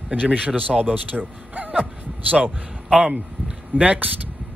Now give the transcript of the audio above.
And Jimmy should have saw those too. So, next.